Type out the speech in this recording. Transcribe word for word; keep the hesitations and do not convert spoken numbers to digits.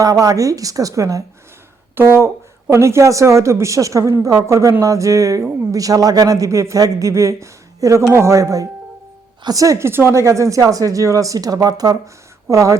আবার আগেই ডিসকাস করে নেয়। তো অনেকে আছে হয়তো বিশ্বাস করবেন করবেন না যে ভিসা লাগানো দিবে, ফ্যাক দিবে, এরকমও হয় ভাই। আছে কিছু অনেক এজেন্সি আছে যে ওরা সিটার বাটপার, ওরা হয়তো।